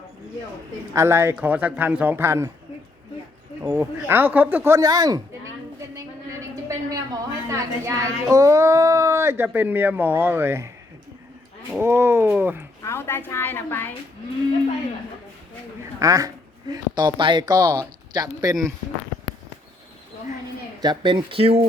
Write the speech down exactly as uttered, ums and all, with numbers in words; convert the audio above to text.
อะไรขอสักพันสองพัน โอ้เอาครบทุกคนยัง เดี๋ยวนิ้งเดี๋ยวนิ้งเดี๋ยวนิ้งจะเป็นเมียหมอให้ตากับยาย โอ้ยจะเป็นเมียหมอเลย โอ้ เอาตาชายน่ะไป อ่ะ ต่อไปก็จะเป็น จะเป็นคิว